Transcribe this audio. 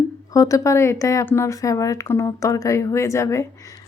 হতে পারে এটাই আপনার ফেভারিট কোনো তরকারি হয়ে যাবে।